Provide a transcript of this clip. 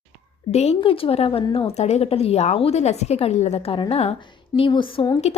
Dengue ಜ್ವರವನ್ನು ತಡೆಗಟ್ಟಲು ಯಾವುದೇ ಲಸಿಕೆಗಳಿಲ್ಲದ ಕಾರಣ ನೀವು ಸೋಂಕಿತ.